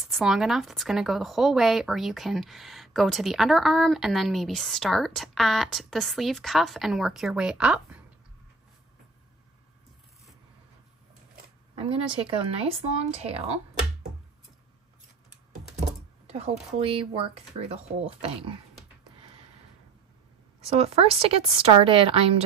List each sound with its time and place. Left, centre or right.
0.1 s speech: centre
11.7 s speech: right
16.3 s a sound: right
16.7 s speech: centre
20.6 s speech: right